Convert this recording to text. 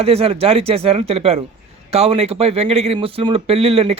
ఆదేశాలు జారీ చేశారని తెలిపారు. కావున ఇకపై వెంకటగిరి ముస్లింలు పెళ్లిళ్ల.